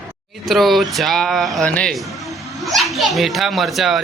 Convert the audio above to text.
મિત્રો, ચા અને મીઠા મરચા.